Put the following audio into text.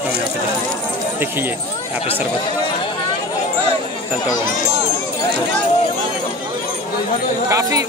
यहाँ पे देखिए यहाँ पे शरबत चलता हुआ यहाँ पे तो काफ़ी।